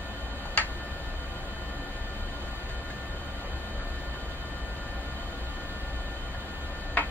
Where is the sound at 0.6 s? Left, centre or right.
Left.